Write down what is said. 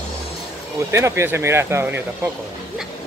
Usted no piensa emigrar a Estados Unidos tampoco. No.